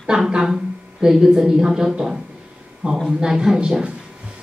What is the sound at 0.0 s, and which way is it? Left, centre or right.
A woman's voice, centre.